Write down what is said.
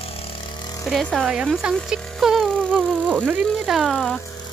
그래서 영상 찍고 오늘입니다.